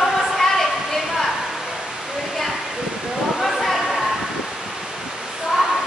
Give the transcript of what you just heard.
Almost had it, you gave up. Do it again. You almost had that. You saw.